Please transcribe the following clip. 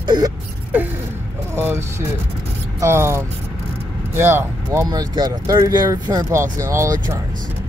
Oh shit. Yeah, Walmart's got a 30-day return policy on all electronics.